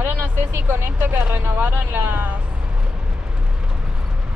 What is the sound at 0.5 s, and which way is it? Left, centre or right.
Speech, right.